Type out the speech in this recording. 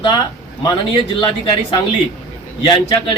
माननीय जिल्हाधिकारी सांगली यांच्याकडे.